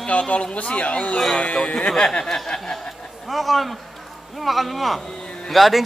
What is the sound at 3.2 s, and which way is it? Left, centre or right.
Speech, centre.